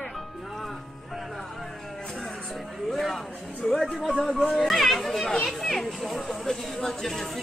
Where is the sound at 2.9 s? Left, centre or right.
Centre.